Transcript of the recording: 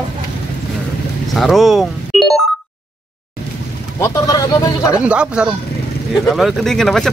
Sarung. Motor taruh mobil juga. Sarung untuk apa sarung? Ya, kalau kedinginan pacak.